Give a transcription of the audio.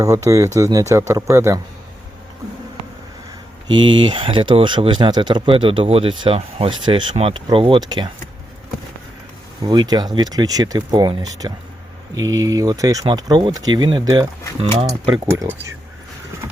Готуюсь до зняття торпеди. І для того, щоб зняти торпеду, доводиться ось цей шмат проводки відключити повністю. І оцей шмат проводки, він йде на прикурювач.